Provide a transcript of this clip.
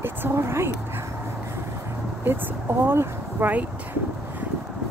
It's all right. It's all right.